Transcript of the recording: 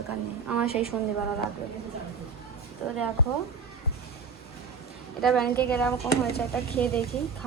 দরকার নেই, আমার সেই সন্ধেবেলা লাগবে। তো দেখো এটা প্যানকেক এরকম হয়েছে, একটা খেয়ে দেখি।